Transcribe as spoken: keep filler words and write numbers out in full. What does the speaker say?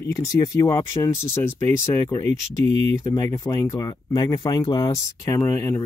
You can see a few options. It says basic or H D, the magnifying, gla- magnifying glass, camera, and a